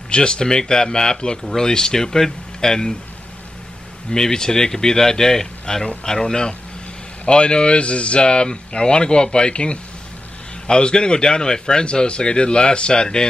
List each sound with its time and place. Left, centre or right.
0.1 s a man's voice: left
4.1 s a man's voice: left